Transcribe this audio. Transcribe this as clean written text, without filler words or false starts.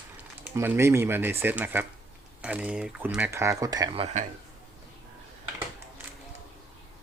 มันไม่มีมาในเซตนะครับ อันนี้คุณแม่ค้าเขาแถมมาให้